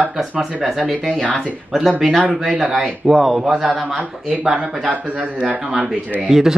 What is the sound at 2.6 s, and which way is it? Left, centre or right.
Speech, centre.